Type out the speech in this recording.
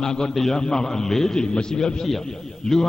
နာကိုတရားမှ အလေးချိန်မရှိဘဲဖြစ်ရ။ လူ